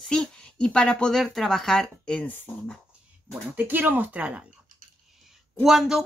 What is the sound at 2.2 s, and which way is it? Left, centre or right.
Speech, left.